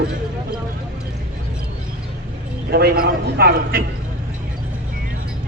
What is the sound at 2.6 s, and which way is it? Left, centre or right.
A man's voice, right.